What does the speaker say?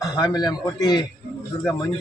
ಆಮೇಲೆ ನಮ್ಮ ಕೊಟ್ಟಿ ದುರ್ಗಾ ಮಂಜು.